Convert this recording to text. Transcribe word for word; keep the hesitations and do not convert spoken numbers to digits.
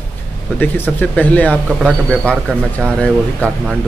तो देखिए, सबसे पहले आप कपड़ा का व्यापार करना चाह रहे हैं, वो भी काठमांडू।